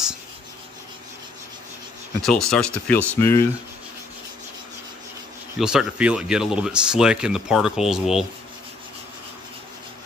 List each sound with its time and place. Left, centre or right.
2.2 s speech: centre
5.6 s speech: centre